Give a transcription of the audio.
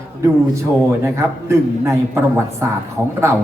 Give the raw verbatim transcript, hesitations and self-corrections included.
ดูโชว์นะครับหนึ่งในประวัติศาสตร์ของเรา